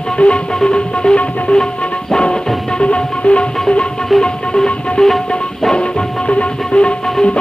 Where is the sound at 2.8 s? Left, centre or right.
Left.